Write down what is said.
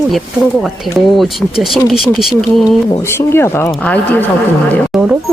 예쁜 것 같아요. 오, 진짜 신기 신기 신기. 오, 신기하다. 아이디어 상품인데요. 여러분.